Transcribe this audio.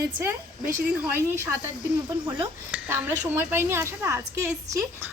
বেশি দিন হয়নি, 7-8 দিন মতন হলো। তা আমরা সময় পাইনি আসাটা, আজকে এসেছি।